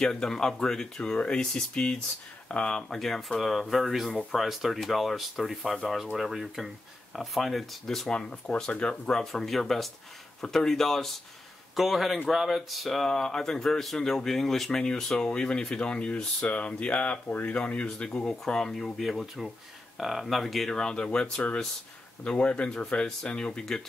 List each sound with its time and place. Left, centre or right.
0.0 s speech: centre
3.0 s speech: centre; by 9.1 s left
9.3 s speech: centre; by 17.2 s left
17.3 s speech: left
17.6 s speech: left; by 20.7 s centre
20.7 s speech: centre